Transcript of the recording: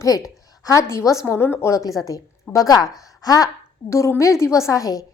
भेट हा दिवस म्हणून ओळखले जाते. बघा, हा दुर्मिळ दिवस आहे.